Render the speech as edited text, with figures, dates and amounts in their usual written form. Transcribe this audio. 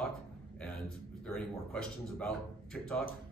And if there are any more questions about TikTok,